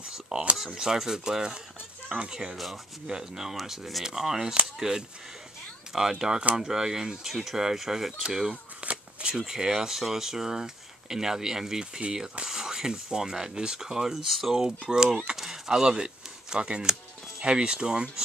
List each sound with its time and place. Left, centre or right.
0.0 s speech: centre
2.5 s speech: centre
8.8 s speech: centre
15.3 s a sound: centre
17.4 s speech: centre